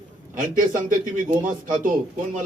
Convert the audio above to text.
आणि ते सांगतात की मी गोमांस खातो, कोण मला.